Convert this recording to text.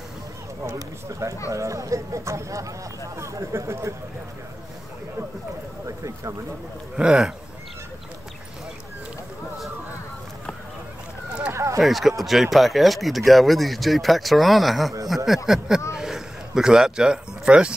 Oh, we missed the back row. They keep coming in. Yeah. He's got the G-Pack Esky to go with his G-Pack Torana, huh? Look at that, Joe. First.